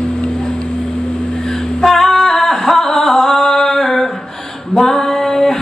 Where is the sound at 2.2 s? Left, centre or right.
Centre.